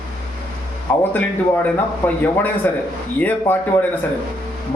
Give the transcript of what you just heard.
అవతలింటి వాడైనా ఎవడైనా సరే, ఏ పార్టీ వాడైనా సరే.